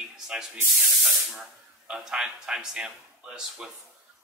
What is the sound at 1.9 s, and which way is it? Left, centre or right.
A man's voice, centre.